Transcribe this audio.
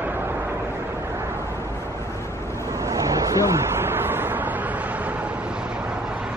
Film.